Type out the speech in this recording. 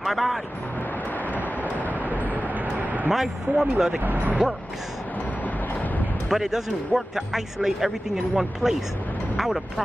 My body. My formula that works, but it doesn't work to isolate everything in one place. I would have